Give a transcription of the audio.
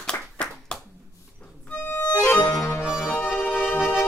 (no speech)